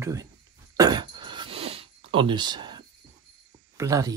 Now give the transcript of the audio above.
Doing on this bloody